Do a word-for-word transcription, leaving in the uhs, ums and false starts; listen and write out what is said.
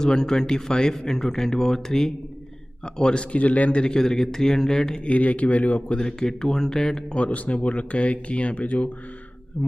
One twenty five into ten to power three और इसकी जो लेंथ दे रखी है दे रखी है three hundred, area की वैल्यू आपको दे रखी है टू हंड्रेड और उसने बोल रखा है कि यहाँ पे जो।